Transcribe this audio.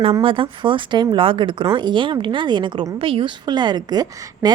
நம்ம தான் first time vlog எடுக்கிறோம். ஏன் அப்படின்னா அது எனக்கு ரொம்ப யூஸ்ஃபுல்லாக இருக்குது.